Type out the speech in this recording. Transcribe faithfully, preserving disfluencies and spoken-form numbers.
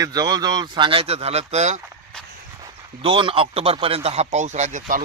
जवळजवळ सांगायचं झालं तर दोन ऑक्टोबरपर्यंत हा पाऊस राज्यात चालू.